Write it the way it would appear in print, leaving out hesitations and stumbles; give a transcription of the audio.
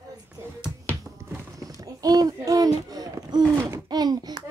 And.